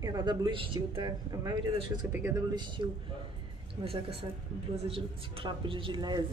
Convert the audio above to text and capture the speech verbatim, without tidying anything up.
É lá da Blue Steel, tá? A maioria das coisas que eu peguei é da Blue Steel. Começar com essa blusa de, de cropped de Lese.